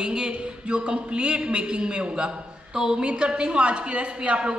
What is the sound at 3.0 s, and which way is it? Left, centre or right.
A woman's voice, right.